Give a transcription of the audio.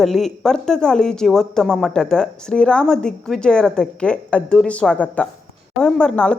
ಪರ್ತಗಾಳಿ ಜೀವೋತ್ತಮ ಮಠದ ಶ್ರೀರಾಮ ದಿಗ್ವಿಜಯ ರಥಕ್ಕೆ ಅದ್ದೂರಿ ಸ್ವಾಗತ. ನವೆಂಬರ್ 4.